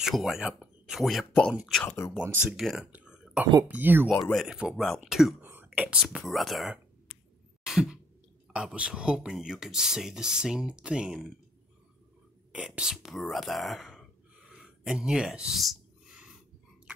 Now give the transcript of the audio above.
So we have found each other once again. I hope you are ready for round two, ex-brother. I was hoping you could say the same thing, ex-brother. And yes,